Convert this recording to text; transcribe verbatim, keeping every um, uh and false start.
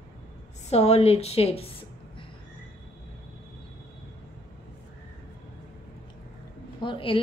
Solid shapes. For.